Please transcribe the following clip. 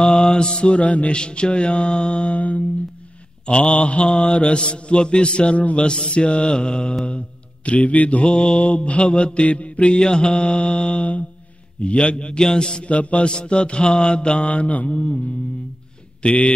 सुरनिश्चयान्। आहारस्त्वपि सर्वस्य त्रिविधो भवति प्रियः। यज्ञस्तपस्तथा दानं ते।